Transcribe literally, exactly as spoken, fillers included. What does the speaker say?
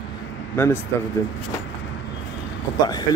ما مستخدم، قطع حلو.